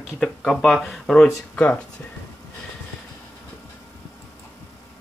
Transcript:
Какие-то кабароть карты.